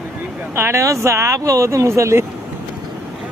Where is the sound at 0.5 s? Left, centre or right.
Right.